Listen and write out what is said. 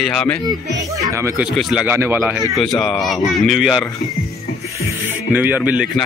यहाँ में कुछ कुछ लगाने वाला है, कुछ न्यू ईयर भी लिखना।